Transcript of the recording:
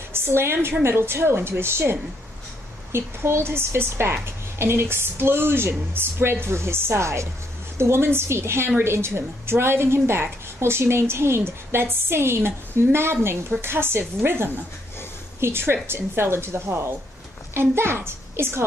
Slammed her metal toe into his shin. He pulled his fist back, and an explosion spread through his side. The woman's feet hammered into him, driving him back while she maintained that same maddening percussive rhythm. He tripped and fell into the hall. And that is called